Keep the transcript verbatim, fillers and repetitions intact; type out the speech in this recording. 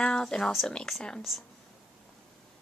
Mouth and also make sounds.